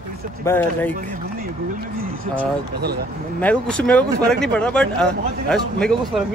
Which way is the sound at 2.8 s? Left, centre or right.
Right.